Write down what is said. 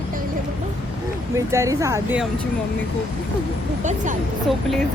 बिचारी साधी आमची मम्मी खूप. खूपच साधी. So please.